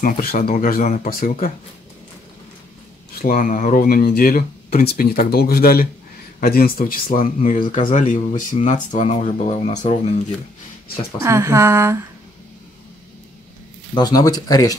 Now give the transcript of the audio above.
Нам пришла долгожданная посылка. Шла она ровно неделю. В принципе, не так долго ждали. 11 числа мы ее заказали, и 18 она уже была у нас ровно неделю. Сейчас посмотрим. Ага. Должна быть орешник.